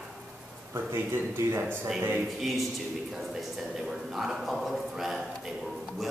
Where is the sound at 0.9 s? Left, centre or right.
Right.